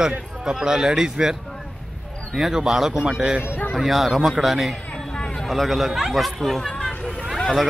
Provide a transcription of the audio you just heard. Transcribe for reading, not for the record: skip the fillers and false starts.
કપડાં, ladies wear. અહીંયા જો બાળકો માટે અહીંયા રમકડાની અલગ અલગ વસ્તુઓ, અલગ.